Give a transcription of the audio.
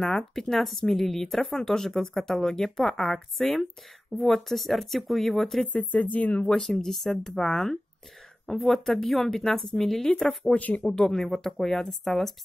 15 мл, он тоже был в каталоге по акции. Вот, артикул его 3182. Вот, объем 15 мл, очень удобный, вот такой я достала.